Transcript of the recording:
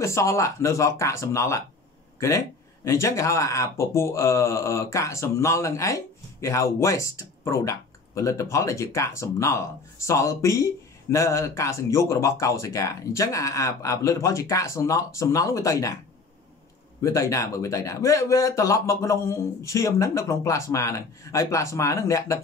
វាសល់នៅសល់កាកសំណល់ឃើញទេ? អញ្ចឹងគេហៅអាពពួកកាកសំណល់ហ្នឹងឯង គេហៅ waste product ផលិតផលដែលជាកាកសំណល់សល់ពីនៅការសង្យោគរបស់កោសិកា។ អញ្ចឹងអាផលិតផលជាកាកសំណល់វាទៅណា? វាទៅណា? មើលវាទៅណា? វាត្រឡប់មកក្នុងឈាមហ្នឹង នៅក្នុង plasma ហ្នឹងហើយ។ Plasma ហ្នឹងអ្នកដឹក